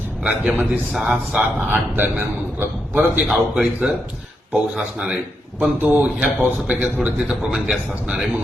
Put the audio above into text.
राज्यामध्ये 6, 7, 8 दरम्यान परत एक अवकाळीचा पाऊस असणार आहे, पण तो ह्या पावसापेक्षा थोडं त्याचं प्रमाण जास्त असणार आहे. म्हणून.